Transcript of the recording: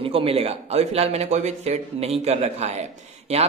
को मिलेगा। अभी फिलहाल मैंने कोई भी सेट नहीं कर रखा है। यहाँ।